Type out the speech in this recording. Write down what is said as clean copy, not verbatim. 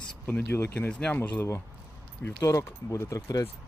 Понеділок кінець дня, можливо, вівторок буде тракторець.